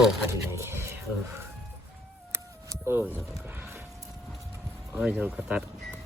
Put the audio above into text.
ওই দেখো, তার।